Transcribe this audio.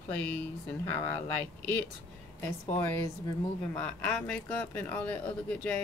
Plays and how I like it as far as removing my eye makeup and all that other good jazz.